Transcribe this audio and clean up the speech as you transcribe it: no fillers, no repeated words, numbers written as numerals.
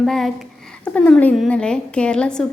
Back. അപ്പം നമ്മൾ ഇന്നലെ കേരള സൂപ്പർ